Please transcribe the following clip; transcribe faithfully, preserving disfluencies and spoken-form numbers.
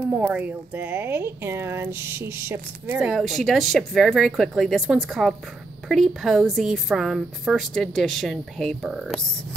Memorial Day, and she ships very So she does ship very, very quickly. This one's called Pretty Posy from First Edition Papers.